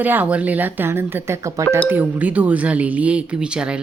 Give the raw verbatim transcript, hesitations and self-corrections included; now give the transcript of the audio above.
आवरलेला. त्यानंतर त्या कपाटात एवढी धूळ झालेली आहे की विचारायला.